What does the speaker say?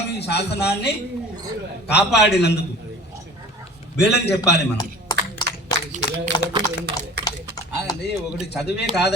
ఈ శాసనాన్ని కాపాడినందుకు వీళ్ళని చెప్పాలి మనం. ఆగండి, ఒకటి చదివే కాదు.